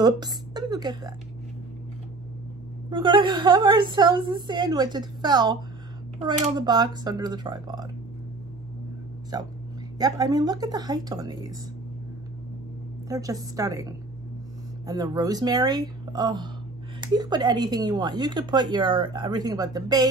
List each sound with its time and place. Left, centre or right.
0.0 s speech: centre
2.9 s speech: centre
9.3 s speech: centre
13.1 s speech: centre